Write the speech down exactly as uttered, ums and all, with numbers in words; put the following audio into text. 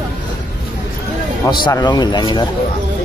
बहुत सारे लोग मिल जाएंगे इधर।